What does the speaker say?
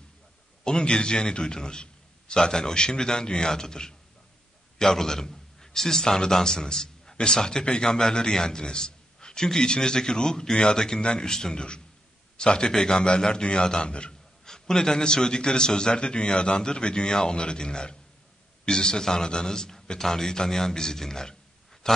Onun geleceğini duydunuz. Zaten o şimdiden dünyadadır. Yavrularım, siz Tanrı'dansınız ve sahte peygamberleri yendiniz. Çünkü içinizdeki ruh dünyadakinden üstündür. Sahte peygamberler dünyadandır. Bu nedenle söyledikleri sözler de dünyadandır ve dünya onları dinler. Biz ise Tanrı'danız ve Tanrı'yı tanıyan bizi dinler.